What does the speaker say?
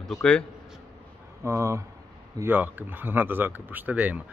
Dukai. Jo, kaip man sako, kaip už stovėjimą.